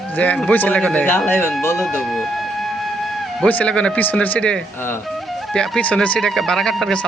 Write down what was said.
যে বইছিলে কোনে? জ্বালাইবেন বলো দেবো। বইছিলে কোনে? পিছনের সিটে? হ্যাঁ। পিছনের সিটে বাড়া কাটবার গেছে।